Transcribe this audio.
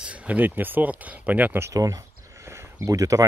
Летний сорт, понятно, что он будет раньше.